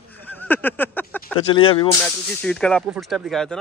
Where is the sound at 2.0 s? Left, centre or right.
Centre.